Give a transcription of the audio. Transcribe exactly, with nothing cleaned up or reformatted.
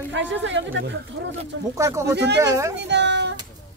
가셔서 여기다 다 덜어서 좀. 못 갈 것 같은데. 고생하셨습니다.